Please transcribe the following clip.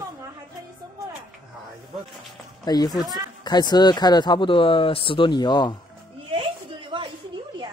那姨父开车开了差不多10多里哦。 10多里吧，16里。